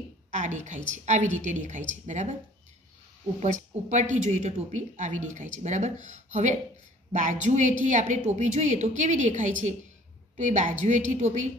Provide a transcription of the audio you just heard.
આ દેખાય છે, આવી રીતે દેખાય છે, બરાબર? ઉપરથી જોઈએ તો ટોપી આવી દેખાય છે, બરાબર? હવે બાજુએથી આપણે ટોપી જોઈએ તો કેવી દેખાય છે? તો એ બાજુએથી ટોપી.